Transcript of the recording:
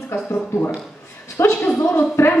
Структура. З точки зору тренду.